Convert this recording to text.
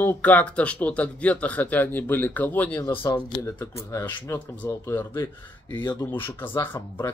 Ну, как-то что-то где-то, хотя они были колонии, на самом деле, такой, знаешь, ошметком Золотой Орды. И я думаю, что казахам брать.